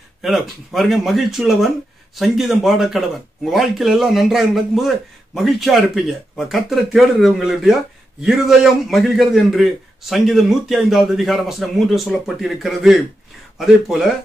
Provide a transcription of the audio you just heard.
ஏன்னா பாருங்க, மகிழ்ச்சியுள்ளவன் சங்கீதம் பாட கடவன். உங்க வாழ்க்கையில எல்லாம் நன்றாக நடக்கும்போது மகிழ்ச்சியா இருப்பீங்க. கர்த்தரை தேடுகிறவங்களுடைய இருதயம் மகிழ்கிறது என்று சங்கீதம் 105வது அதிகாரம் வசனம் 3 சொல்லப்பட்டிருக்கிறது. அதே போல